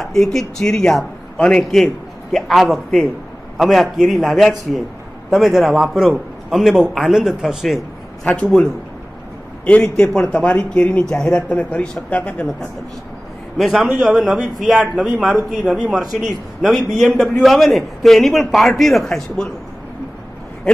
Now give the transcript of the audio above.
એક એક ચીરી આપ અને કે આ વખતે અમે આ કેરી લાવ્યા છીએ, તમે જરા વાપરો, અમને બહુ આનંદ થશે. સાચું બોલો, એ રીતે પણ તમારી કેરીની જાહેરાત તમે કરી શકતા હતા કે નતા કરી શકતા? મેં સાંભળ્યું છે હવે નવી ફિયાટ, નવી મારુતિ, નવી મર્સિડીઝ, નવી BMW આવે ને તો એની પણ પાર્ટી રખાય છે. બોલો.